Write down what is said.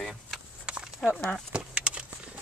I hope not.